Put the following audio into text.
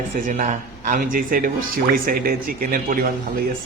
যে না, আমি যেই সাইডে বসছি ওই সাইডে চিকেনের পরিমাণ ভালোই আছে।